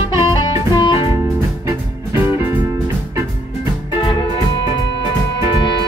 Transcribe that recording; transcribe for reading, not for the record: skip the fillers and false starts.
(no speech)